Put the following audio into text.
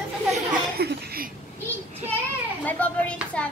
Teacher! My favorite.